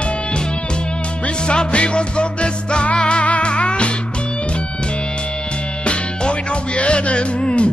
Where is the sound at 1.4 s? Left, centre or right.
Left.